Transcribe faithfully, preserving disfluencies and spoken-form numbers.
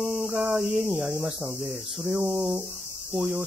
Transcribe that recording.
が家にありましたので、それを応用。